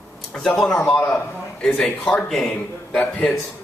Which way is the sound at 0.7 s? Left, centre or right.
Centre.